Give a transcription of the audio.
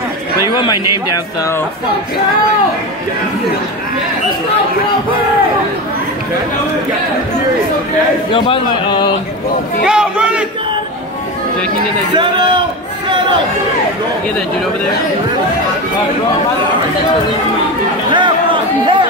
But you wrote my name down, so. Yo, by the way, Go, run it! Jack, can you get that dude over there? Settle! You get that dude over there? Alright, bro, by the way, I'm gonna send you the link to my YouTube channel.